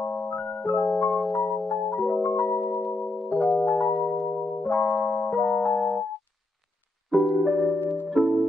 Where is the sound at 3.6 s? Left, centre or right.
Left.